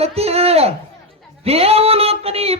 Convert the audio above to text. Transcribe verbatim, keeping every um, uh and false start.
ದೇವಲೋಕದ ಈ.